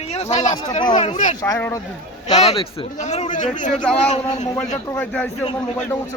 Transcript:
ওনার লাশটা পাওয়া গেছে 11:30টার দিকে। কারা দেখছে? দেখছে যারা ওনার মোবাইলটা টোকাইতে আইছে, ওনার মোবাইলটা।